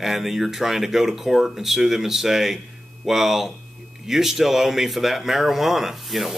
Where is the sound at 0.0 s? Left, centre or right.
Centre.